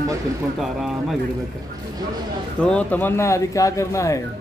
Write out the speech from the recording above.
ತಿನ್ಕೊಂತ ಆರಾಮಾಗಿರ್ಬೇಕು. तो तमन्ना, अभी क्या करना है?